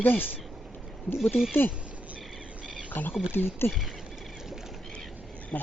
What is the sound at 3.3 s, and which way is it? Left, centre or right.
Speech, left.